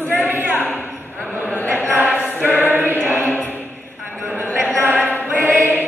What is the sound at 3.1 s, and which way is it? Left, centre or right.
Music, left.